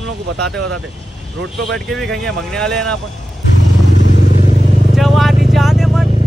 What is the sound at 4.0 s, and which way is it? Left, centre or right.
Vehicle, left.